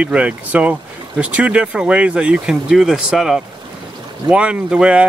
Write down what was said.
Rig. So there's two different ways that you can do this setup. One, the way I